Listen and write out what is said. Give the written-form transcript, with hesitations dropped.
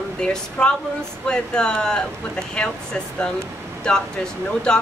There's problems with the health system. Doctors, no.